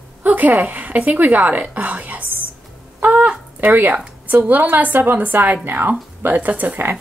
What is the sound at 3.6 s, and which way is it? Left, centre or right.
A woman's voice, right.